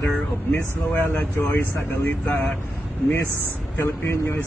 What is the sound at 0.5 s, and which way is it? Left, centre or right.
Speech, left.